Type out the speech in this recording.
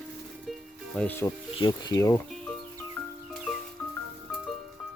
ใบสดเขียวๆ